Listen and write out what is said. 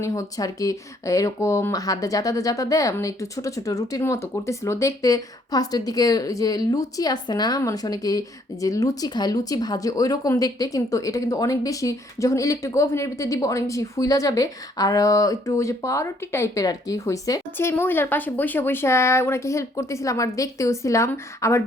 হচ্ছে আর কি এরকম হাত দিয়ে জাতাতে জাতাতে মানে একটু ছোট ছোট রুটির মতো করতেছিল। দেখতে ফার্স্টের দিকে যে লুচি আছে না, মানুষ অনেকে যে লুচি খায়, লুচি ভাজে ওই রকম দেখতে, কিন্তু এটা কিন্তু অনেক বেশি যখন ইলেকট্রিক ওভেনের ভিতরে দিব অনেক বেশি ফুইলা যাবে, আর একটু ওই যে পাউরুটি টাইপের আর কি হয়েছে। হচ্ছে এই মহিলার পাশে বসে বসে ওনাকে হেল্প করতেছিলাম আর দেখতেও ছিলাম। আবার।